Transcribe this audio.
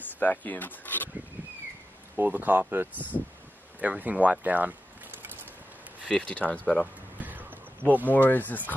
Vacuumed, all the carpets, everything wiped down, 50 times better. What more is this?